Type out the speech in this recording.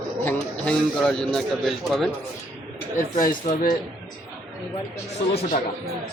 Hanging করার জন্য একটা বেল্ট পাবেন। এর প্রাইস পাবে 1600 টাকা।